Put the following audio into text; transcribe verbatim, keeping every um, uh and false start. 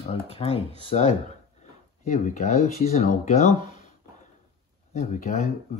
Okay, so here we go. She's an old girl. There we go.